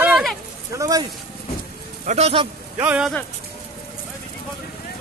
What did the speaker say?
चलो भाई हटो सब, जाओ यहाँ से।